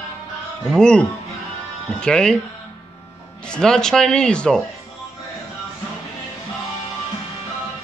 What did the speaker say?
Wu. Okay? It's not Chinese though.